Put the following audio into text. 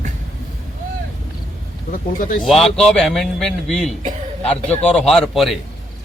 ওয়াকফ amendment bill কার্যকর হওয়ার পরে।